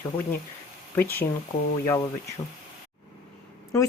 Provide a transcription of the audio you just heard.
Сьогодні печінку яловичу. Ось.